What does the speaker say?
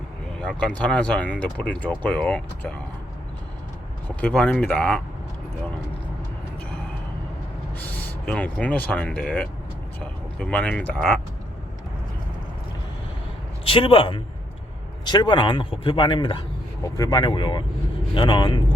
약간 탄화현상 있는데 뿌리는 좋고요. 자, 호피반입니다. 이거는 국내산인데, 자, 호피반입니다. 7번은 호피반입니다. 호피반이고요. 얘는